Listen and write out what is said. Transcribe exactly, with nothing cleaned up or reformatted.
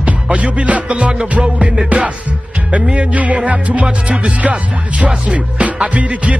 Or you'll be left along the road in the dust. And me and you won't have too much to discuss. Trust me, I be the gift.